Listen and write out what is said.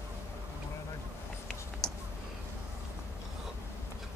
もらえないんじゃない？